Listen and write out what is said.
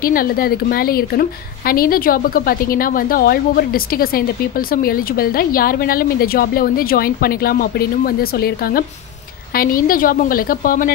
அல்லது அதுக்கு மேலே இருக்கணும். அண்ட் இந்த ஜாபுக்கு பார்த்தீங்கன்னா வந்து ஆல் ஓவர் டிஸ்ட்ரிக்டை சேர்ந்த பீப்புள்ஸும் எலிஜிபிள் தான். யார் வேணாலும் இந்த ஜாபில் வந்து ஜாயின் பண்ணிக்கலாம் அப்படின்னு வந்து சொல்லியிருக்காங்க. அண்ட் இந்த ஜாப் உங்களுக்கு பெர்மனன்ட்.